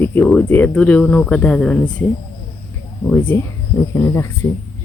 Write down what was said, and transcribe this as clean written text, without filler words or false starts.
ওই যে দূরেও নৌকা দেখা যাবে নিচে, ওই যে ওইখানে রাখছে।